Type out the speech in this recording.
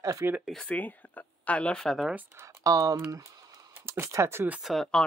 If you see, I love feathers. It's tattoos to honor.